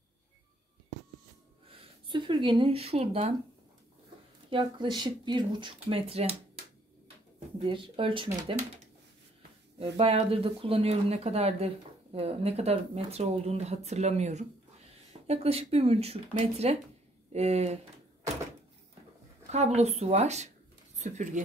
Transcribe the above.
Süpürgenin şuradan yaklaşık 1,5 metredir. Ölçmedim. Bayağıdır da kullanıyorum. Ne kadardır, ne kadar metre olduğunu da hatırlamıyorum. Yaklaşık 1,5 metre kablosu var süpürgenin.